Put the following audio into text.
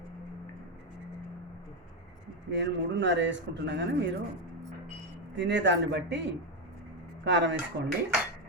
నేను 3.5 వేసుకుంటున్నా, కానీ మీరు తినేదాన్ని బట్టి కారం వేసుకోండి.